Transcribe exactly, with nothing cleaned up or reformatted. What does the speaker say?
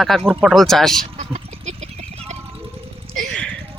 কাকুর পটল চাষ।